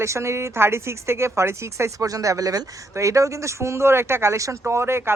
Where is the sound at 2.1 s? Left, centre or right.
Right.